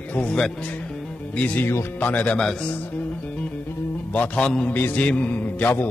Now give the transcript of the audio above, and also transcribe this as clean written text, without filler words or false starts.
Kuvvet bizi yurttan edemez. Vatan bizim gavur.